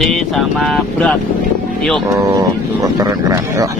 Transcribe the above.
Sama berat. Tiup. Oh, wah, keren keren. Yuk.